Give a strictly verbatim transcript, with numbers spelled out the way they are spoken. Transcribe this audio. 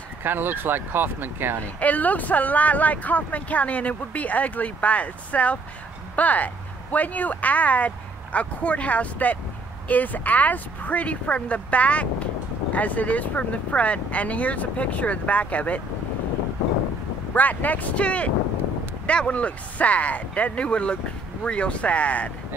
Kind of looks like Kaufman County. It looks a lot like Kaufman County, and it would be ugly by itself. But when you add a courthouse that is as pretty from the back as it is from the front, and here's a picture of the back of it, right next to it, that one looks sad. That new one looks real sad.